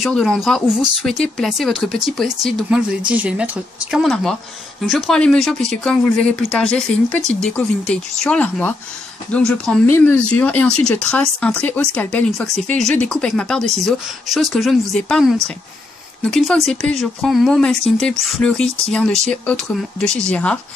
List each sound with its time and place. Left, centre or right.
0.0 s speech: centre